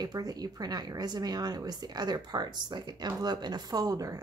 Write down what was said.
Paper that you print out your resume on. It was the other parts, like an envelope and a folder.